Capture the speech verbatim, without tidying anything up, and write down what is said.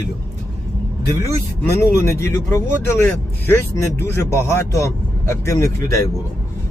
Дивлюсь, минулу неділю проводили, щось не дуже багато активних людей було.